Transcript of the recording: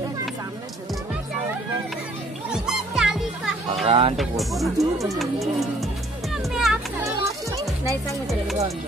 नहीं, संग में चलेगा।